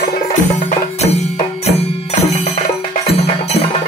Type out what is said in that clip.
(no speech)